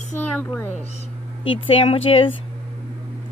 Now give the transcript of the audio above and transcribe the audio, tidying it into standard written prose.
Sandwich. Eat sandwiches?